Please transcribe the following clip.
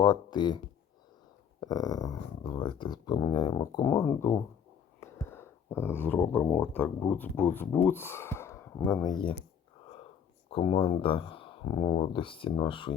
Давайте поміняємо команду. Зробимо отак: буц, буц, буц. У мене є команда молодості нашої.